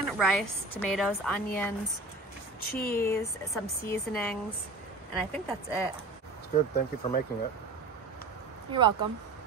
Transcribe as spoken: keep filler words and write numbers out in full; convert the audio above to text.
Rice, tomatoes, onions, cheese, some seasonings, and I think that's it. It's good. Thank you for making it. You're welcome.